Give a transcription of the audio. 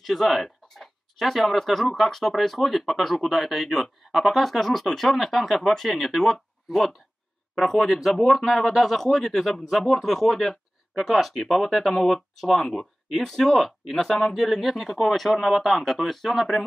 Исчезает. Сейчас я вам расскажу, как что происходит, покажу, куда это идет. А пока скажу, что черных танков вообще нет. И вот проходит забортная вода, заходит, и за борт выходят какашки по вот этому вот шлангу. И все. И на самом деле нет никакого черного танка. То есть все напрямую.